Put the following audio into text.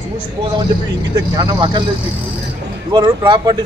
చూసిపోదామని చెప్పి ఇంగిత జ్ఞానం అక్కర్లేదు మీకు. ఇవాళ ప్రాపర్టీ.